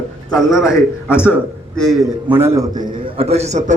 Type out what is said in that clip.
चालणार आहे असं ते म्हणाले होते. 1857.